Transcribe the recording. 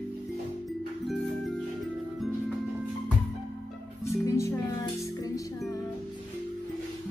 Screenshot, screenshot.